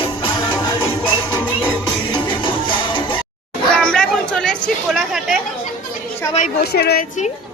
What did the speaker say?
তো আমরা এখন চলে এসেছি কোলাঘাটে, সবাই বসে রয়েছি।